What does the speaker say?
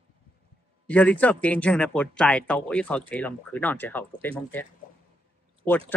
Yog li txoj kev ntseeg no puas rais tau ua ib qho kev los mus khwv noj nrhiav haus rau peb Hmoob thiab? Puas